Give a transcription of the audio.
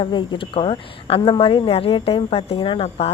இருக்கும். அந்த மாதிரி நிறைய டைம் பார்த்தீங்கன்னா நான்.